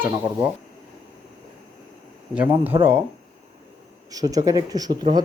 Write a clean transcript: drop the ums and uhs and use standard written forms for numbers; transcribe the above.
আলোচনা করব। যেমন ধরো, সূচকের একটি সূত্র।